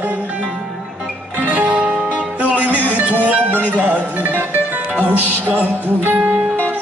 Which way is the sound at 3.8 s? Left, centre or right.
Right.